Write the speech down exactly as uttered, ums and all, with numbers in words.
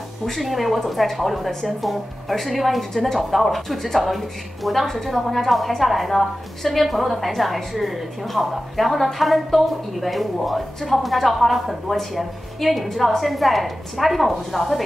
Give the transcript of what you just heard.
不是因为我走在潮流的先锋，而是另外一只真的找不到了，就只找到一只。我当时这套婚纱照拍下来呢，身边朋友的反响还是挺好的。然后呢，他们都以为我这套婚纱照花了很多钱，因为你们知道现在其他地方我不知道，在北。